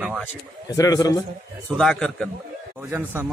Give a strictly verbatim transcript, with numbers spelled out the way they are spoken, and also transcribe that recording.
ನಾವು ಆಶೆ. ಹೆಸರು ಹೇಳಿ ಸರ್. ಸುಧಾಕರ್ ಕನ್ವರ್. ಬಹುಜನ ಸಮ.